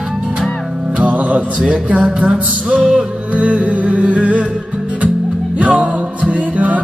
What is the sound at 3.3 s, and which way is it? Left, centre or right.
Music, right.